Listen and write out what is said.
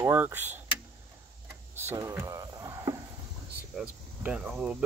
Works. So that's bent a little bit.